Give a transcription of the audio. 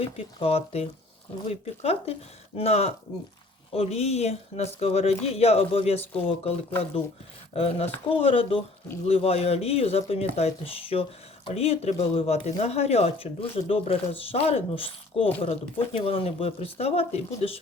Випікати. Випікати на олії, на сковороді. Я обов'язково, коли кладу на сковороду, вливаю олію. Запам'ятайте, що олію треба вливати на гарячу, дуже добре розжарену сковороду. Потім воно не буде приставати і буде.